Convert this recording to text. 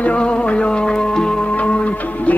Oy oy.